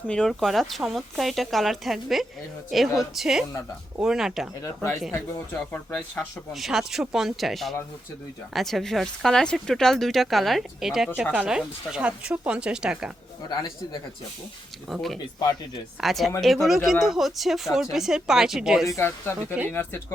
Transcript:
Mirror করা, চমৎকার এটা কালার থাকবে। এ হচ্ছে ওড়নাটা। ওড়নাটা। এটার প্রাইস থাকবে হচ্ছে offer price 750। 750। Colour হচ্ছে দুইটা। আচ্ছা ভিউয়ার্স, কালার আছে টোটাল দুইটা কালার, এটা একটা কালার, 750 টাকা। এবার আনস্টিচ দেখাচ্ছি আপু, 4 piece party dress. আচ্ছা, এগুলো কিন্তু হচ্ছে 4 পিসের পার্টি ড্রেস। কাজটা ভিতরে ইনার সেট।